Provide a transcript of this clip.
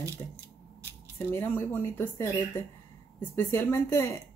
Se mira muy bonito este arete, especialmente.